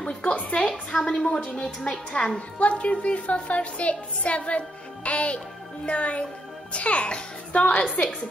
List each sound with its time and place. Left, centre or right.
0.0 s a woman's voice: left
0.6 s a woman's voice: centre
2.1 s a woman's voice: left